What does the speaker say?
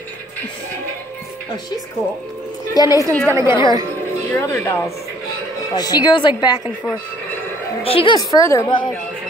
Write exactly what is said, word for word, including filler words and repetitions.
Oh, she's cool. Yeah, Nathan's gonna get her. Your other dolls. Like She goes like back and forth. She goes further, but like,